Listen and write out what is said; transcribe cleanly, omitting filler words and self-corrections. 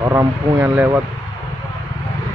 Rampung yang lewat.